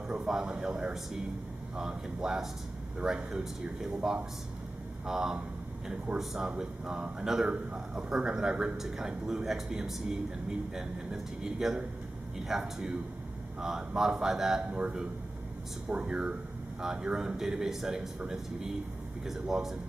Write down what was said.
Profile and LRC can blast the right codes to your cable box. And of course, with a program that I've written to kind of glue XBMC and MythTV together, you'd have to modify that in order to support your own database settings for MythTV, because it logs into